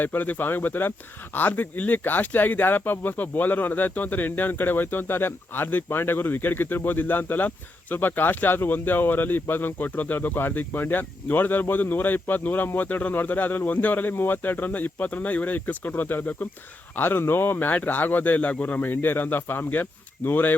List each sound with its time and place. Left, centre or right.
0.0 s speech: left